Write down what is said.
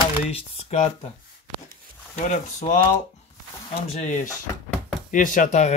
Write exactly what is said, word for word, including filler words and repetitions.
Nada isto, sucata. Agora, pessoal, vamos a este. Este já está.